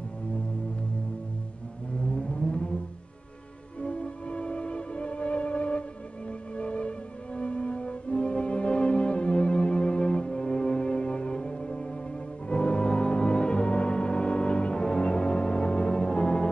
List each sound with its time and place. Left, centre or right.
2.2 s vehicle: left
3.8 s music: left